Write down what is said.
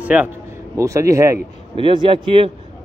Certo? Bolsa de reggae, beleza? E aqui